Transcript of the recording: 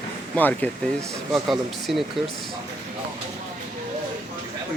Marketteyiz. Bakalım Snickers.